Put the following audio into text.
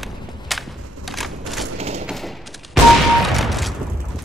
(no speech)